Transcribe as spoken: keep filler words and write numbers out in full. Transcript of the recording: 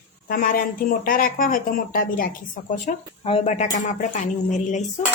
તમારે આનાથી મોટા રાખવા હોય તો મોટા બી રાખી શકો છો. હવે બટાકામાં આપણે પાણી ઉમેરી લઈશું.